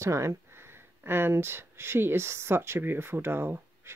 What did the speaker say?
Time. And she is such a beautiful doll.